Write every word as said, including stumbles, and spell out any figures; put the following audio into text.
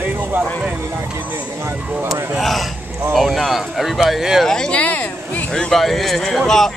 They don't got a man, they're not getting in. They might have to go around. Oh, nah. Everybody here. Yeah. We, Everybody here, here.